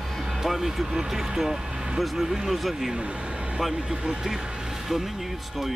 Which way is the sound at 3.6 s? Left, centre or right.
Centre.